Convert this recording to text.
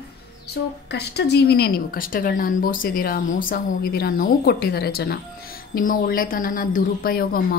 So ಕಷ್ಟ ಜೀವಿನೇ ನೀವು, ಕಷ್ಟಗಳನ್ನ ಅನುಭವಿಸಿದ್ದೀರಾ, ಮೋಸ ಹೋಗಿದ್ದೀರಾ, ನೋವು ಕೊಟ್ಟಿದ್ದಾರೆ ಜನ, ನಿಮ್ಮ ಒಳ್ಳೆತನನ ದುರುಪಯೋಗ.